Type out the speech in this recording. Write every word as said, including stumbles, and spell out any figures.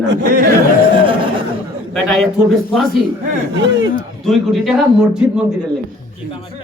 বেটা এত ব্যস্ত আছি, দুই কোটি টাকা মসজিদ মন্দিরের লেগে।